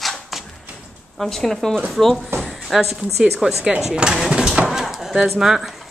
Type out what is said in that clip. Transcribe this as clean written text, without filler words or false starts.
I'm just going to film at the floor. As you can see, it's quite sketchy in here. There's Matt.